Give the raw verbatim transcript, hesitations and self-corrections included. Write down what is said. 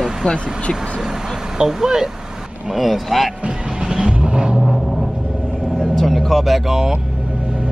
A classic chicken sandwich. A what? Man, it's hot. Gotta turn the car back on.